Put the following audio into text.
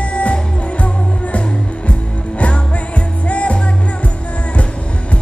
Going on. I ran tape like number 9.